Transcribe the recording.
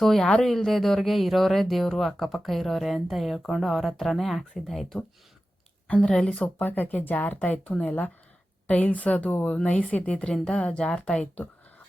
So ಯಾರೂ ಇಲ್ಲದೆ ಇದ್ದವ್ರಿಗೆ ಇರೋರೇ ದೇವರು, ಅಕ್ಕಪಕ್ಕ ಇರೋರೇ ಅಂತ ಹೇಳ್ಕೊಂಡು ಅವ್ರ ಹತ್ರನೇ ಹಾಕ್ಸಿದ್ದಾಯಿತು. ಅಂದರೆ ಅಲ್ಲಿ ಸೊಪ್ಪು ಹಾಕೋಕ್ಕೆ ಜಾರ್ತಾಯಿತ್ತು ನೆಲ, ಟೈಲ್ಸ್ ಅದು ನೈಸ್ ಇದ್ದಿದ್ದರಿಂದ ಜಾರ್ತಾಯಿತ್ತು.